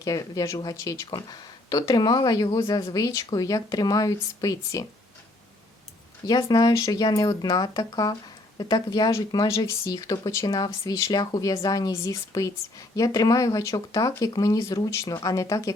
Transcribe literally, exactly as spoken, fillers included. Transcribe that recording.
Я в'яжу гачечком, то тримала його за звичкою, як тримають спиці. Я знаю, що я не одна така, так в'яжуть майже всі, хто починав свій шлях у в'язанні зі спиць. Я тримаю гачок так, як мені зручно, а не так, як